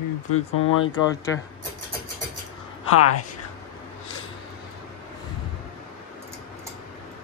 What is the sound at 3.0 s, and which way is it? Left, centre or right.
Speech, left.